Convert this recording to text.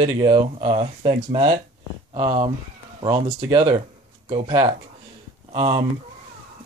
Video. Thanks, Matt. We're all in this together. Go Pack.